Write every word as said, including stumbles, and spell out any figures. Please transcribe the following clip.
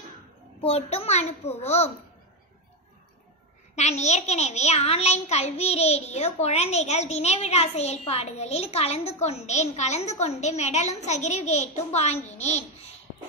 போட்டும் அனுப்புவோம். நான் ஏற்கனவே ஆன்லைன் கல்வி ரேடியோ குழந்தைகள் தின விழா செயல்பாடுகளில் கலந்து கொண்டேன். கலந்து கொண்டு மெடலும் சர்டிஃபிகேட்டும் வாங்கினேன்.